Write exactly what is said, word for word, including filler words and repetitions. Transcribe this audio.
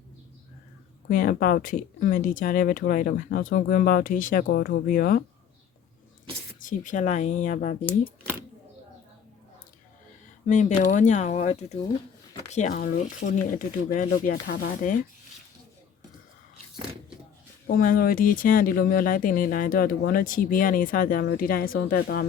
ကွင်းအပေါက်ထိအမဒီကြားထဲပဲထိုးလိုက်တော့မယ်။နောက်ဆုံးကွင်းပေါက်ထိရှပ်ကောထိုးပြီးတော့ချည်ဖြတ်လိုက်ရင်ရပါပြီ။မင်းဘယ်ရောညာရောအတူတူဖြစ်အောင်လို့ထိုးနည်းအတူတူပဲလုပ်ပြထားပါတယ်။ပုံမှန်ဆိုဒီချမ်းကဒီလိုမျိုးလိုက်တင်လေးလိုက်တော့သူဘောနော်ချည်ဘေးကနေစကြမလို့ဒီတိုင်းအဆုံးသတ်သွား။